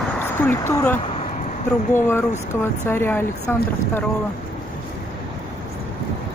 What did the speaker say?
Скульптура другого русского царя Александра II.